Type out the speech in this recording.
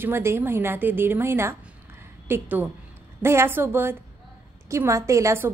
मध्ये महिना ते 1.5 महिना टिकतो. दह्यासोबत किंवा तेलासोबत.